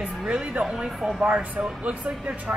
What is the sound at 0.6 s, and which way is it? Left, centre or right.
Speech, centre.